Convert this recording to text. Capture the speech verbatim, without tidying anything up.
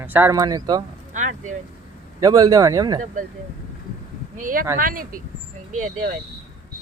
ચાર માની તો આઠ દેવાની. ડબલ દેવાની એમ ને? ડબલ દેવાની. મેં એક માની હતી અને બે દેવાની.